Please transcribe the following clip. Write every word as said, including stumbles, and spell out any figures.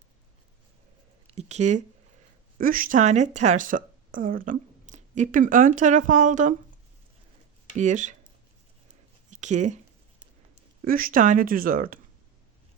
iki, üç tane ters ördüm. İpim ön tarafa aldım. bir, iki, üç tane düz ördüm.